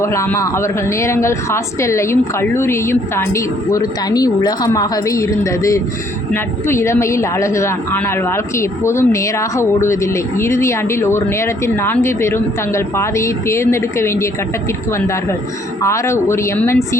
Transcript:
போகலாமா? அவர்கள் நேரங்கள் ஹாஸ்டலையும் கல்லூரியையும் தாண்டி ஒரு தனி உலகமாகவே இருந்தது. நட்பு இளமையில் அழகுதான். ஆனால் வாழ்க்கை எப்போதும் நேராக ஓடுவதில்லை. இறுதியாண்டில் ஒரு நேரத்தில் நான்கு பேரும் தங்கள் பாதையைத் தேர்ந்தெடுக்க வேண்டிய கட்டத்திற்கு வந்தார்கள். ஆரவ் ஒரு MNC.